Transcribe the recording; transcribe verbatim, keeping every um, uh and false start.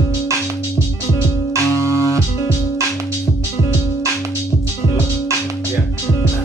Yeah.